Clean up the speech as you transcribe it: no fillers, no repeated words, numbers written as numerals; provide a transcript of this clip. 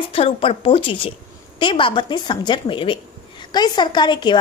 સ્તર ઉપર પહોંચી છે તે બાબતની સમજણ મેળવે. કઈ સરકારે કેવા